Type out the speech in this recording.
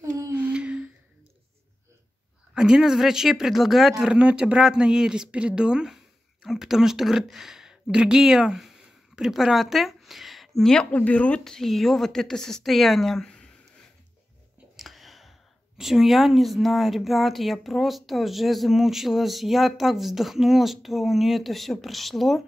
Один из врачей предлагает вернуть обратно ей рисперидон, потому что, говорит, другие препараты не уберут ее вот это состояние. В общем, я не знаю, ребят, я просто уже замучилась. Я так вздохнула, что у нее это все прошло.